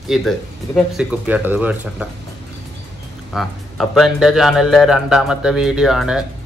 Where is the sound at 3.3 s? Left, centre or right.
Centre.